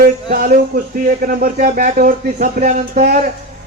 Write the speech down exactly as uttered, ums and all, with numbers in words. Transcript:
चालू कुस्ती एक नंबरच्या मॅट वरती संपल्यानंतर.